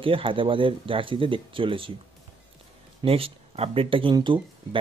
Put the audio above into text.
হায়দ্রাবাদের জার্সিতে দেখতে চলেছি। নেক্সট আপডেটটা কিন্তু।